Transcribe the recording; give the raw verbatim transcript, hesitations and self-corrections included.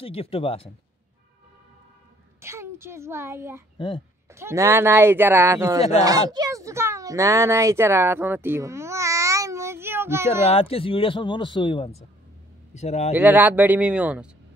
گفٹ باسان؟ کھٮ۪ن چیٖز واریاہ۔ نہ نہ، یہِ ژےٚ راتھ ووٚنُتھ۔ نہ نہ، یہِ ژےٚ راتھ ووٚنُتھ تی ووٚن۔ یہِ ژےٚ رات کِس ویٖڈیوَس منٛز ووٚنُتھ سُے وَن ژٕ۔ یہِ ژےٚ راتھ ییٚلہِ راتھ بٔڑی مِمی ووٚنُتھ۔